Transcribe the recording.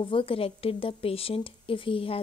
Overcorrected the patient if he has.